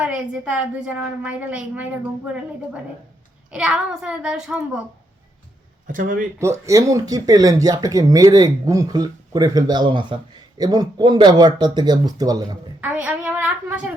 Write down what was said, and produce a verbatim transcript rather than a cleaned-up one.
পারে যে তারা দুইজন আমার মাইরা লাই মাইরা গুম করে লাইতে পারে? এটা আলম হাসানের দ্বারা সম্ভব। আচ্ছা ভাবি, তো এমন কি পেলেন যে আপনাকে মেরে গুম খুল- করে ফেলবে আলম হাসান? এমন কোন ব্যবহারটা থেকে বুঝতে পারলেন আপনি? আমি আমি আমার আট মাসের।